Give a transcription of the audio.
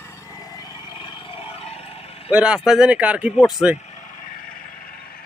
ওই রাস্তায় জানি কার কি পড়ছে।